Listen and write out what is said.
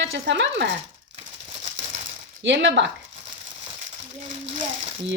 Açacağız, tamam mı? Yeme bak. Ye.